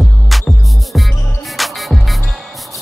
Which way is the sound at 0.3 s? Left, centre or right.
Centre.